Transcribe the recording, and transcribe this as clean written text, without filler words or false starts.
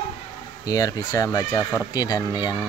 Biar bisa membaca 4K dan yang